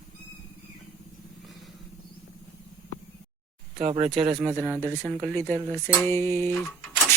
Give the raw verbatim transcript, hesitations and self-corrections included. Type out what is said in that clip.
તો આપણે ચરસ માતાના દર્શન કરી લીધેલા છે.